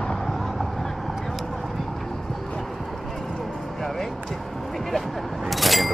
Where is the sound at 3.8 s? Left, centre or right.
Centre.